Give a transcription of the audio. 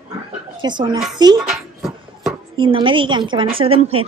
Que son así. Y no me digan que van a ser de mujer.